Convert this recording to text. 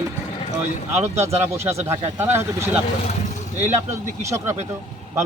ওই আড়তদার যারা বসে আছে ঢাকায়, তারাই হয়তো বেশি লাভ করে। তো এই লাভটা যদি কৃষকরা পেত ভালো।